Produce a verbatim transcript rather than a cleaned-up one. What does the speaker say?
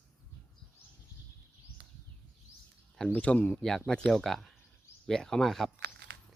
ท่านผู้ชมอยากมาเที่ยวกะ แวะเข้ามาครับ